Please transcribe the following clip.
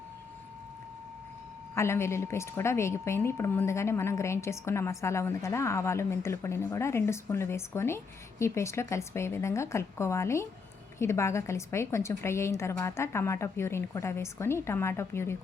అల్లం వెల్లుల్లి పేస్ట్ కూడా వేగిపోయింది. ఇప్పుడు ముందుగానే మనం గ్రైండ్ చేసుకున్న మసాలా ఉంది కదా, ఆవాలు మెంతుల పొడిని కూడా 2 స్పూన్లు వేసుకొని ఈ పేస్ట్లో కలిసిపోయే విధంగా కలుపుకోవాలి. ఇది బాగా కలిసిపోయి కొంచెం ఫ్రై అయిన తర్వాత టమాటా ప్యూరీని కూడా వేసుకొని టమాటా ప్యూరీ.